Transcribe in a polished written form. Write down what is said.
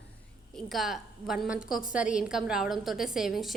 ఇంకా 1 మంత్కి ఒకసారి ఇన్కమ్ రావడంతో సేవింగ్స్.